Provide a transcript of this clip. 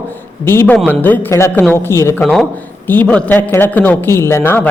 தீபம் வந்து கிழக்கு நோக்கி இருக்கணும். தீபத்தை கிழக்கு நோக்கி இல்லைன்னா